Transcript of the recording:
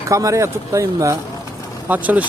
Kameraya tutayım be. Açılış.